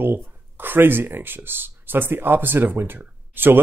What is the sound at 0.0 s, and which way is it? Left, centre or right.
Speech, right.